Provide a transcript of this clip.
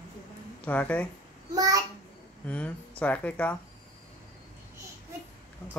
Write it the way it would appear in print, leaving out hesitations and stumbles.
Xoạc đi. Một. Ừ, xoạc đi con.